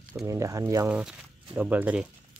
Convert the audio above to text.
Pemindahan yang double tadi.